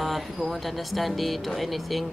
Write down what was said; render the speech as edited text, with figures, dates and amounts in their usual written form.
People won't understand it or anything.